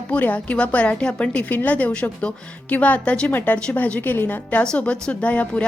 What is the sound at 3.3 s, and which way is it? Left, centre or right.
Speech, left.